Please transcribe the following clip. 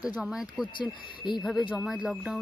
জমায়েত করছেন, এইভাবে জমায়েত লকডাউন।